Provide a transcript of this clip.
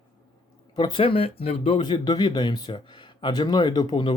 Про це ми невдовзі довідаємося, адже мною до повноважень.